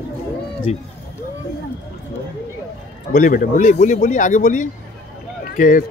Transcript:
जी बोलिए बेटा, बोलिए बोलिए बोलिए, आगे बोलिए। कि।